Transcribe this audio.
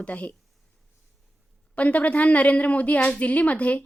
आहे. पंतप्रधान नरेंद्र मोदी आज दिल्लीमध्ये.